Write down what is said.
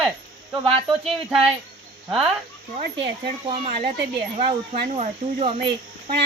તો વાતો કેવી થાય? હા. જો ટેચણ કોમ આલે તે બેહવા ઉઠવાનું હતું જ અમે પણ.